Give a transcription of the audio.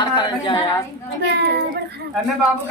करल जाए यार। हमें बाबू।